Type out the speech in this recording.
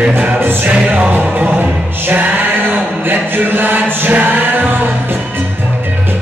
I will sail on, shine on, let your light shine on.